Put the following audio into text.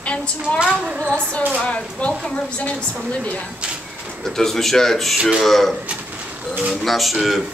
And tomorrow we will also welcome representatives from Libya. Это означает, що наші